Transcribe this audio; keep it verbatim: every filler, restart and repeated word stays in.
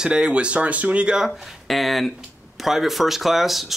Today with Sergeant Zuniga and Private First Class.